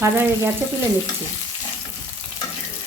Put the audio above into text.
ভাজা হয়ে গেছে, তুলে নিচ্ছি।